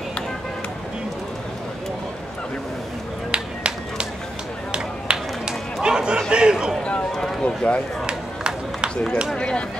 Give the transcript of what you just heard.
Little guy. So you got.